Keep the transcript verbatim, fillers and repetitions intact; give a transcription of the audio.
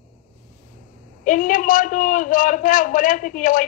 Inni mootu zoortee obboleessi kiyya.